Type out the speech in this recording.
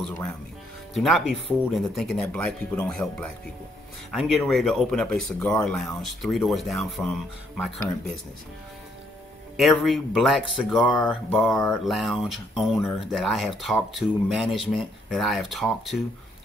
Around me. Do not be fooled into thinking that black people don't help black people. I'm getting ready to open up a cigar lounge 3 doors down from my current business. Every black cigar bar lounge owner that I have talked to, management that I have talked to,